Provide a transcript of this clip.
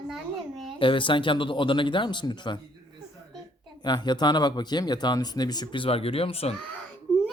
Anneannemin. Evet, sen kendi odana gider misin lütfen? Heh, yatağına bak bakayım. Yatağın üstünde bir sürpriz var, görüyor musun?